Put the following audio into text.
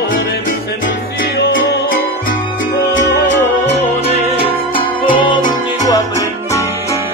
De mis emociones, contigo aprendí.